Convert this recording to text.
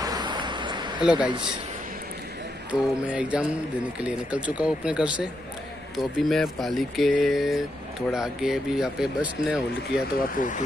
Hello guys, तो मैं exam देने के लिए निकल चुका हूँ अपने घर से। तो अभी मैं पाली के थोड़ा आगे, अभी यहाँ पे बस ने होल्ड किया तो वहाँ पे होटल।